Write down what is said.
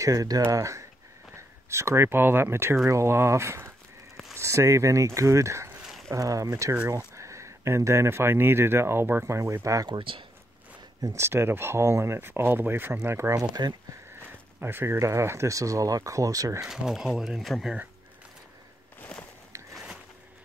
Could scrape all that material off, save any good material, and then if I needed it, I'll work my way backwards instead of hauling it all the way from that gravel pit. I figured this is a lot closer. I'll haul it in from here.